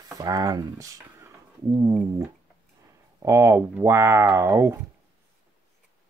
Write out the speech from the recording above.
Fans. Ooh. Oh, wow.